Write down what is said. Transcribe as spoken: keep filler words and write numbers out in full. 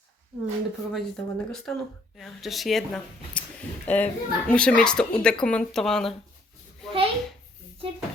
Mm, Doprowadzić do ładnego stanu. Ja, chociaż jedna. E, muszę mieć to udokumentowane. Hej.